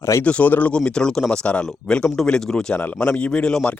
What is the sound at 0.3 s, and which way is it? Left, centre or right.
Speech, left.